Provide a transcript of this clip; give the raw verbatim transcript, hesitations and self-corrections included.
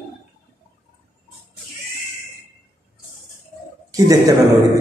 কি দেখতে পেল?